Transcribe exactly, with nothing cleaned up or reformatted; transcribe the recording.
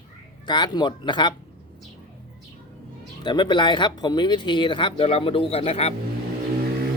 การ์ดหมดนะครับ แต่ไม่เป็นไรครับ ผมมีวิธีนะครับ เดี๋ยวเรามาดูกันนะครับ